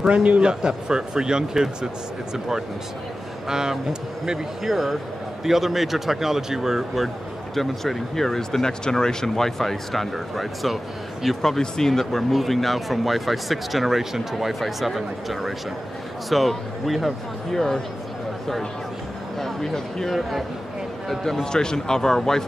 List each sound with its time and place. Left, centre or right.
0.0 s speech: right
4.6 s speech: centre
7.5 s speech: centre
17.5 s speech: centre
19.3 s speech: centre
20.1 s speech: centre
21.5 s speech: centre